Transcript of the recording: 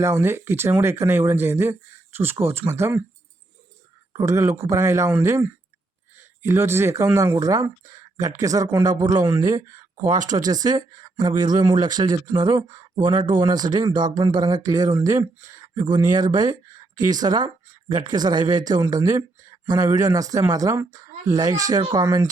ఇలా ఉంది. కిచెన్ కూడా ఇక్కడనే ఇవ్వడం జరిగింది, చూసుకోవచ్చు. మొత్తం టోటల్గా లుక్ పరంగా ఇలా ఉంది. ఇల్లు వచ్చేసి ఎక్కడ ఉంది అనుకుంటారా? ఘట్కేసర్ కొండాపూర్లో ఉంది. కాస్ట్ వచ్చేసి మనకు 23 లక్షలు చెప్తున్నారు. Owner to owner sitting, document పరంగా క్లియర్ ఉంది. మీకు near by Keesara Ghatkesar highway అయితే ఉంటుంది. మన వీడియో నచ్చితే మాత్రం like, share, comment.